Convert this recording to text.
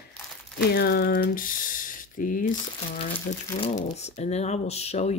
And these are the drills. And then I will show